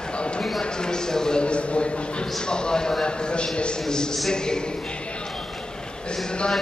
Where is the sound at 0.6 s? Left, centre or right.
Left.